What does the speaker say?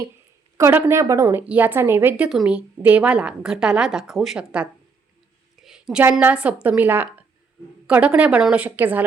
कडकण्या बनवून याचा नैवेद्य तुम्ही देवाला घटाला दाखवू शकतात. ज्यांना सप्तमीला कडकण्या बनवणं शक्य झालं.